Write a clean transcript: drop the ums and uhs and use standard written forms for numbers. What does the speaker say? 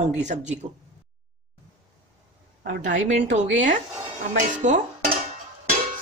सब्जी को। अब 2.5 मिनट हो गए हैं। अब मैं इसको